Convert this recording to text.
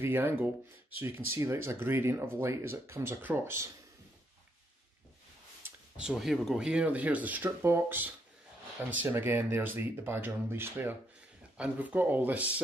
Angle, so you can see that it's a gradient of light as it comes across. So here we go here, here's the Stripbox, and same again, there's the Badger Unleashed there. And we've got all this.